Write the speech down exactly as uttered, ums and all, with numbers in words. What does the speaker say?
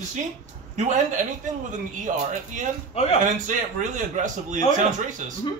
You see? You end anything with an E R at the end, oh, yeah. And then say it really aggressively, it oh, sounds yeah. racist. Mm-hmm.